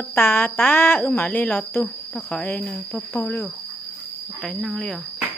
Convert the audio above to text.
Ta ta ư mà lên lọt tu nó khỏi nó bô bô luôn cái năng liền.